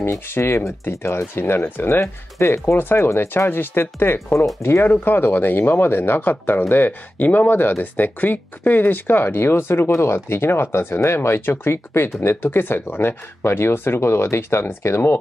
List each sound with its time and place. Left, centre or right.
0.4 s speech: left
1.0 s speech: left